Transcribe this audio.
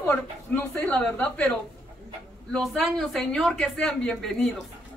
No sé la verdad, pero los años, Señor, que sean bienvenidos.